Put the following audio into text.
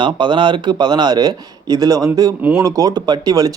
16க்கு 16. இதில் வந்து 3 கோட்டு பட்டி வலிச்சு.